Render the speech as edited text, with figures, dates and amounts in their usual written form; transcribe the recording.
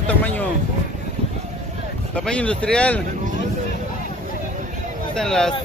Tamaño industrial. Están las